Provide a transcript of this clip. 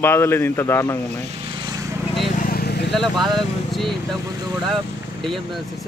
బాధ లేదు, ఇంత దారుణంగా ఉన్నాయి. పిల్లల బాధల గురించి ఇంతకుముందు కూడా డిఎం.